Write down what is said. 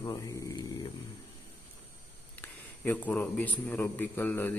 Iqra bismi rabbikal ladzi.